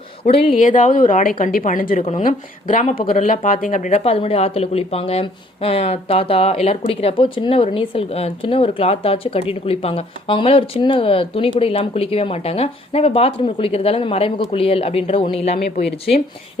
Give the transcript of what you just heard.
உடலில் ஏதாவது ஒரு ஆடை கண்டிப்பாக அணிஞ்சிருக்கணுங்க. கிராமப்புறம்லாம் பார்த்தீங்க அப்படின்றப்ப அது முன்னாடி ஆற்றுல குளிப்பாங்க. தாத்தா எல்லாரும் குளிக்கிறப்போ சின்ன ஒரு நீசல், சின்ன ஒரு கிளாத்தாச்சும் கட்டிட்டு குளிப்பாங்க. அவங்க மேலே ஒரு சின்ன துணி கூட இல்லாமல் குளிக்கவே மாட்டாங்க. ஆனால் இப்போ பாத்ரூமில் குளிக்கிறதால அந்த மறைமுக குளியல் அப்படின்ற ஒன்று இல்லாமே போயிருச்சு.